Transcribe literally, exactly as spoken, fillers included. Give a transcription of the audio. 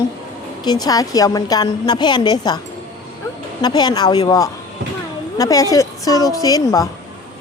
กินชาเขียวเหมือนกันน้าแพนเด้สะ น้าแพนเอาอยู่บ่ น้าแพนซื้อซื้อลูกชิ้นบ่